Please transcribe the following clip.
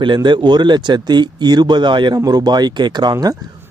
1,20,000 ரூபாய் கேட்குறாங்க.